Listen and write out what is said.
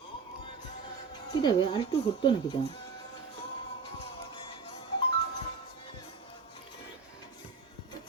কি দেবে আর একটু হতো নাকি তা?